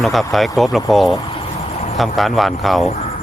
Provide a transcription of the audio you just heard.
นะครับไถกลบแล้วก็ ทำการหว่านข้าว